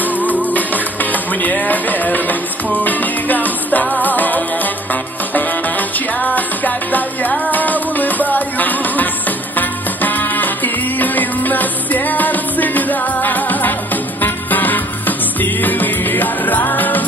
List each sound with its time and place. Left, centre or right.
1.1 s music: left